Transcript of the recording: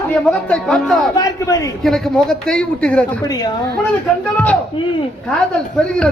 முகத்தை பார்த்தால் எனக்கு முகத்தை ஊட்டுகிறது. அப்படியா? உனது கண்களோ காதல் பெறுகிறது.